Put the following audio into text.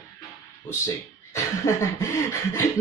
Jose.